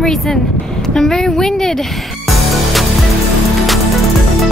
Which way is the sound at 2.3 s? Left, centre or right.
Centre.